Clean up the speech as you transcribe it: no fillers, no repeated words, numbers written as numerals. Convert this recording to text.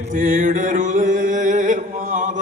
തേടരുതേ.